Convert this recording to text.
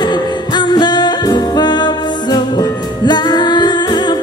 And the so.